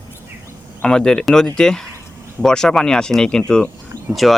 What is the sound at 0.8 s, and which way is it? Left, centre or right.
Speech, centre.